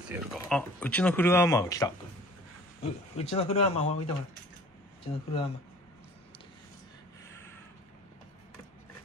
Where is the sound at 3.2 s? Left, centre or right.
Centre.